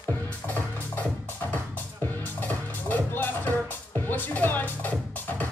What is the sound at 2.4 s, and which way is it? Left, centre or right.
Music, left.